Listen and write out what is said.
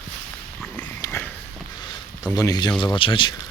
Tam do nich idziemy zobaczyć.